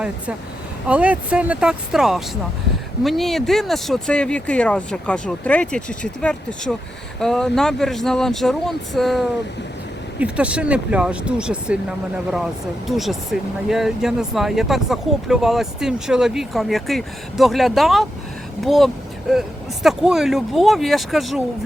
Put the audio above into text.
Але це не так страшно. Мені єдине, що це я в який раз вже кажу, третє чи четверте, що набережна Ланжерон це і пташиний пляж дуже сильно мене вразив, дуже сильно. Я не знаю, я так захоплювалась тим чоловіком, який доглядав, бо з такою любов'ю, я ж кажу,